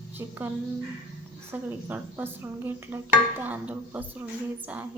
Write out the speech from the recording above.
Chicken सगळीकडं पसरून घेतलं की तांदूळ पसरून घ्यायचा आहे.